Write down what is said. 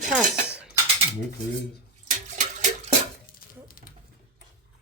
છાશ. મીઠું.